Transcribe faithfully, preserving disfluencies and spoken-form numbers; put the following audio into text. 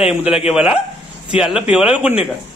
ඒ මුදල ගෙවලා සියල්ල පියවලා විකුණන එක.